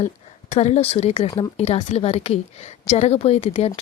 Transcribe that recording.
త్వరలో సూర్యగ్రహణం ఈ రాశుల వారికి జరగబోయేది ఇదే.